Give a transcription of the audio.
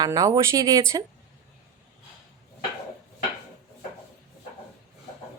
রান্নাও বসিয়ে দিয়েছেন।